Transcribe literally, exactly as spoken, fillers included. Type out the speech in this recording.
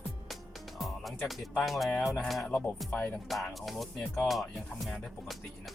อ๋อหลังจากติดตั้งแล้วนะฮะระบบไฟต่างๆ ของรถเนี่ยก็ยังทำงานได้ปกตินะ